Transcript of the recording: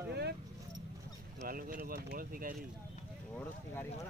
ভালো করে বল, বড় শিকারি। বড় শিকারি।